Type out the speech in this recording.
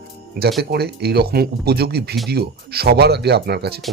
যাতে করে এই রকম উপযোগী ভিডিও সবার আগে আপনার কাছে।